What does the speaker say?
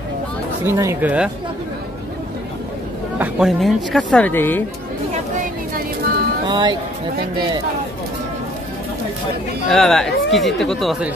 次何行く？あ、これメンチカツ食べていい？ 200円になります。はーい、500円で。やばいやばい、築地ってことを忘れ。